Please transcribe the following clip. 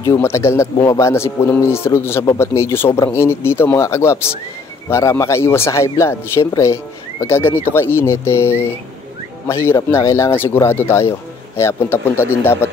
Medyo matagal na't bumaba na si punong ministro dun sa babat, medyo sobrang init dito mga kagwaps, para makaiwas sa high blood. Siyempre, pagka ganito kainit, eh, mahirap na, kailangan sigurado tayo. Kaya punta-punta din dapat.